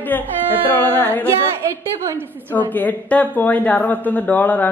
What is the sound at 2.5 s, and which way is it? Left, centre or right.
A woman's voice, left.